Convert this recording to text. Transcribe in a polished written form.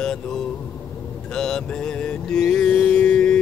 のために。